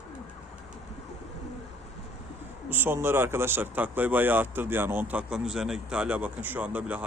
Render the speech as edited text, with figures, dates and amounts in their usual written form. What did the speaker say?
Bu sonları arkadaşlar taklayı bayağı arttırdı yani 10 taklanın üzerine gitti. Hala bakın şu anda bile.